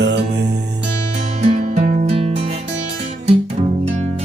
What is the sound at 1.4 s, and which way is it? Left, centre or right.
Music, right.